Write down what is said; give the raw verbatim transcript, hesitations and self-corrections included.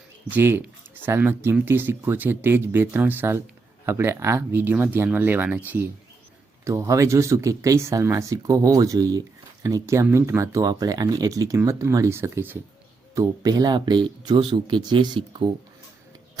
જે સાલમાં કિંમતી સિક્કો છે તે જ બે ત્રણ સાલ આપણે આ વિડીયોમાં ધ્યાનમાં લેવાના છીએ. તો હવે જોઈશું કે કઈ સાલમાં આ સિક્કો હોવો જોઈએ અને કયા મિન્ટમાં, તો આપણે આની એટલી કિંમત મળી શકે છે. તો પહેલાં આપણે જોશું કે જે સિક્કો.